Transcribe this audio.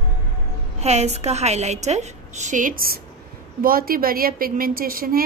है इसका highlighter shades, बहुत ही बढ़िया पिगमेंटेशन है।